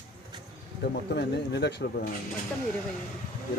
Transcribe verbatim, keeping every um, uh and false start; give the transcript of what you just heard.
అంటే మొత్తం ఎన్ని ఎన్ని లక్షలు? మొత్తం ఇరవై.